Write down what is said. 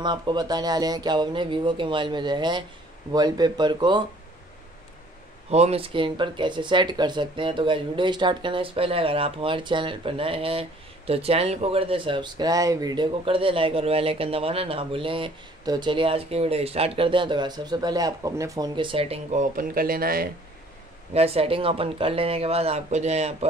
हम आपको बताने वाले हैं कि आप अपने वीवो के मोबाइल में जो है वॉलपेपर को होम स्क्रीन पर कैसे सेट कर सकते हैं। तो guys video start करने से पहले अगर आप हमारे चैनल पर नए हैं तो चैनल को कर दे सब्सक्राइब, वीडियो को कर दे लाइक और बेल आइकन दबाना ना भूलें। तो चलिए आज की वीडियो स्टार्ट करते हैं। तो गाइस सबसे पहले आपको अपने फ़ोन के सेटिंग को ओपन कर लेना है। Guys setting open कर लेने के बाद आपको जो है यहाँ पर।